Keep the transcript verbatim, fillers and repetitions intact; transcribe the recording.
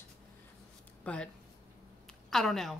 But I don't know.